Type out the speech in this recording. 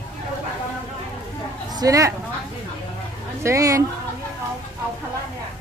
Sweet. Sin.